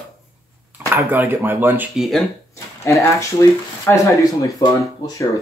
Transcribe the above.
I've got to get my lunch eaten. And actually, I decided to do something fun. We'll share with